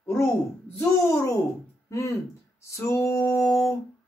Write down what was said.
رو، زورو. سو.